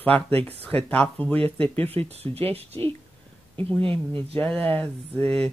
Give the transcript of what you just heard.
Czwartek z Getafe o 21:30 i później w niedzielę z